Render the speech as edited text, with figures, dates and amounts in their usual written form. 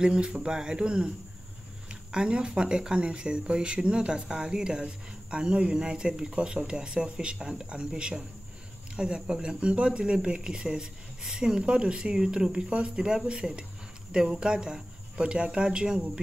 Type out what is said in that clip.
Blaming Fubara? I don't know. Aniofon Ekanem says, but you should know that our leaders are not United because of their selfish and ambition. That's their problem. Mbodile Becky says, Sim, God will see you through because the Bible said they will gather, but their gathering will be.